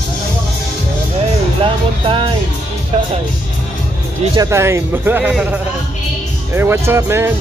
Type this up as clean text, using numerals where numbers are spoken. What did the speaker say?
Okay, lamon time. Chicha time. Chicha time. Hey, what's up, man?